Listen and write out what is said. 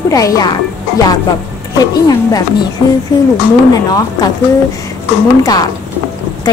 ผู้ใดอยากแบบเฮ็ดอีหยังแบบนี้คือลูกมูลน่ะเนาะก็คือลูกมูลก็